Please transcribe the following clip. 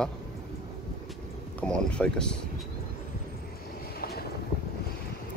Come on, focus.